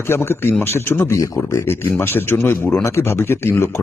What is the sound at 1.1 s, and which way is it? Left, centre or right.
Speech, left.